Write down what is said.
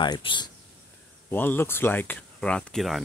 Types. One looks like Raat Ki Rani.